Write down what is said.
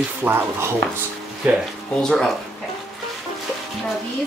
Flat with holes. Okay, holes are up. Okay. Now these.